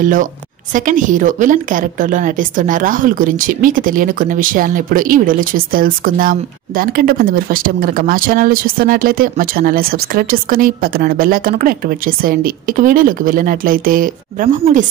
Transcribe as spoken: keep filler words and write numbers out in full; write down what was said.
లో second hero villain character లో నటిస్తున్న రాహుల్ గురించి మీకు తెలియని కొన్ని విషయాలను ఇప్పుడు ఈ వీడియోలో చూసి తెలుసుకుందాం. దానికంటే ముందు మీరు ఫస్ట్ టైం కనుక మా ఛానల్లో చూస్తున్నట్లయితే మా ఛానల్ని సబ్స్క్రైబ్ చేసుకుని పక్కన బెల్ ఐకాన్ కూడా యాక్టివేట్ చేసేయండి. ఇక వీడియోలోకి వెళ్ళినట్లయితే బ్రహ్మముడి.